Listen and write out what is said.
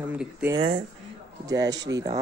हम लिखते हैं जय श्री राम।